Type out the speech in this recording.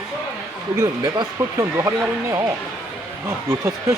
여기는 메가 스콜피온도 할인하고 있네요. 요차.